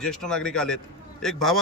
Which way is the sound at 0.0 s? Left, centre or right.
Centre.